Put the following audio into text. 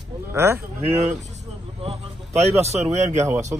ها؟ هي طيبة تصير ويا القهوة.